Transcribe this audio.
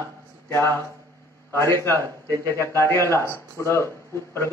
त्यांच्या त्या कार्याला पुढं खूप प्रगती.